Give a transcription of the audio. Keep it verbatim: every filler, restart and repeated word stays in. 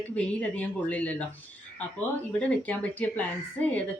വെയിലധികം കൊള്ളില്ലല്ലോ. അപ്പോൾ ഇവിടെ വെക്കാൻ പറ്റിയ പ്ലാന്റ്സ് ഏതൊക്കെ?